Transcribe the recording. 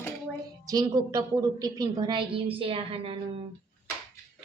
ઝીનકુક ટપુડું tiffin ભરાઈ ગયું છે આહાનાનું.